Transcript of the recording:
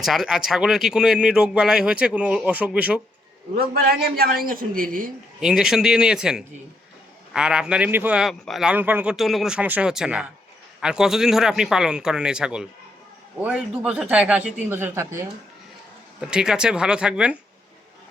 আর ছাগলের কি কোনো এমনি রোগ বালাই হয়েছে, কোনো অসুখ বিসুখ? রোগ বেলায় এমনি আমার ইঞ্জেকশন দিয়ে দিই। ইঞ্জেকশন দিয়ে নিয়েছেন? জি। আর আপনার এমনি লালন পালন করতে অন্য কোনো সমস্যা হচ্ছে না? আর কতদিন ধরে আপনি পালন করেন এই ছাগল? ওই 2 বছর থাকে, আসে 3 বছর থাকে। তো ঠিক আছে, ভালো থাকবেন।